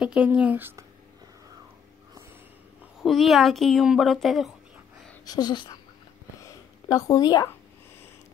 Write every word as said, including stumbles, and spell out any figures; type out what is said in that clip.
Pequeña esta. Judía, aquí hay un brote de judía. Esa es esta. La judía.